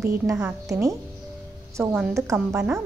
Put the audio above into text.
ಬೀಡನ್ನ ಹಾಕ್ತೀನಿ. ಸೊ ಒಂದು ಕಂಬನ.